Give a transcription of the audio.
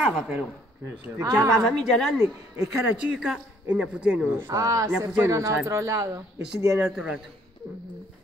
Però. Perché aveva la famiglia grande e cara chica e ne potevano Ah, se fueron a otro lado. E si a un altro lato.